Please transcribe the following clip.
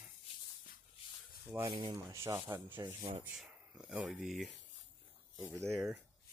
The lighting in my shop hadn't changed much. The LED over there.